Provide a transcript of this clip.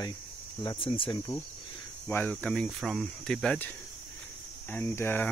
Lhatsun Tsenpo while coming from Tibet, and